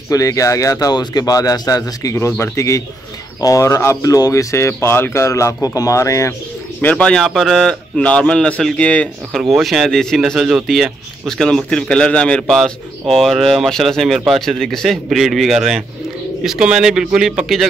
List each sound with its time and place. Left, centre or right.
0.1 s speech: left
2.2 s a man's voice: left
3.3 s speech: left
5.2 s speech: left
6.8 s speech: left
7.2 s speech: centre
8.0 s a man's voice: centre
9.5 s a man's voice: centre
12.4 s speech: centre